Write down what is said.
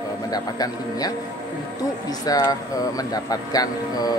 mendapatkan linknya untuk bisa mendapatkan.